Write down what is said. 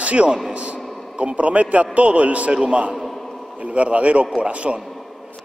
Compromete a todo el ser humano, el verdadero corazón.